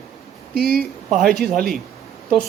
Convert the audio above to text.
ती पाहायची झाली तर.